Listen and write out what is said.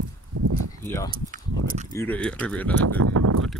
Ja olen Üröjärveläinen. Mun.